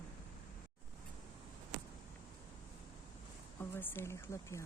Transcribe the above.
Веселі хлоп'ята.